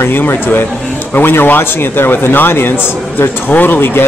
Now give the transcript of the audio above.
Humor to it. But when you're watching it there with an audience, they're totally getting.